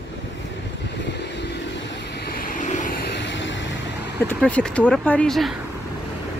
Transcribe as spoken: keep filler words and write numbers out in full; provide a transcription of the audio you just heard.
Это префектура Парижа.